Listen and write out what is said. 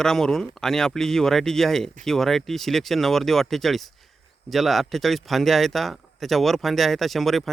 ग्रामवरून. आणि आपली जी व्हरायटी जी आहे, ही व्हरायटी सिलेक्शन नवरदेव 48, ज्याला 48 फांद्या आहेत, त्याच्या वर फांद्या आहेत, 100.